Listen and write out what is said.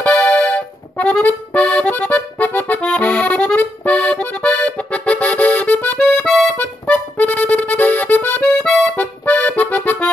(no speech)